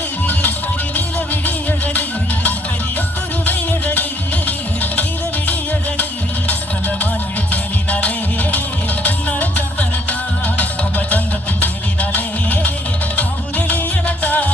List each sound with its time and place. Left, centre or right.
0.9 s music: left
6.5 s music: left